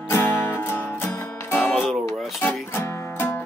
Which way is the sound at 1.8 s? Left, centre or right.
Centre.